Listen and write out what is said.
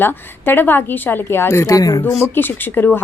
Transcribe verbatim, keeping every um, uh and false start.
ತಡವಾಗಿ ಶಾಲೆಗೆ ಹಾಜರಾಗುವುದು, ಮುಖ್ಯ ಶಿಕ್ಷಕರು.